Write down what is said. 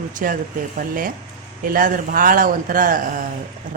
ರುಚಿಯಾಗುತ್ತೆ ಪಲ್ಯ. ಇಲ್ಲಾಂದ್ರೆ ಭಾಳ ಒಂಥರ.